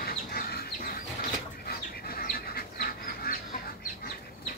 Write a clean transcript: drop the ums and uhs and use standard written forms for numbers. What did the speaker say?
(no speech)